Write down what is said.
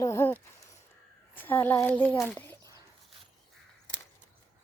చాలా హెల్తీగా ఉంటాయి.